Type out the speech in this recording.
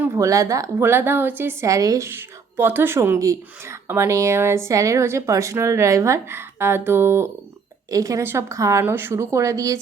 ভোলাদা। ভোলাদা হচ্ছে স্যারের পথসঙ্গী, মানে স্যারের হচ্ছে পার্সোনাল ড্রাইভার। তো এখানে সব খাওয়ানো শুরু করে দিয়েছে।